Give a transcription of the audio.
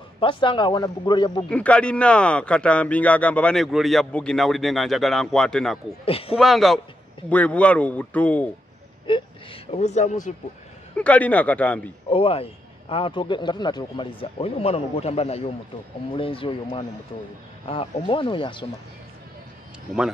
Pasita nga awana Gloria Bugie. Nkalina katambi ng'agamba bane Gloria Bugie nawulidde nga njagala nkwate nako, kubanga bwe buwala obuto. Obuzaamu supu. Nkalina akatambi. Owaaye, nga tunatera okumaliriza, olina omwana ono gw'otambula naye omuto, omulenzi oyo, omwana omuto oyo. Omwana oyo asoma? Omwana.